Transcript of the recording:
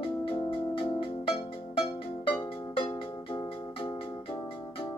(no speech)